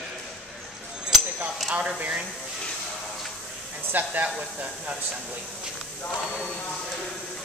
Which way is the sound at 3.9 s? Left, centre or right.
Right.